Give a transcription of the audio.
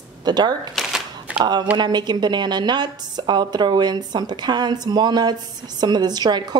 The dark. When I'm making banana nuts, I'll throw in some pecans, some walnuts, some of this dried coconut.